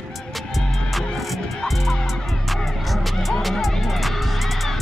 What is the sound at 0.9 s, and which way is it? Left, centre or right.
Music, centre.